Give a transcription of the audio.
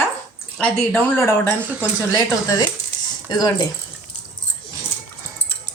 అది డౌన్లోడ్ అవ్వడానికి కొంచెం లేట్ అవుతుంది. ఇదిగోండి.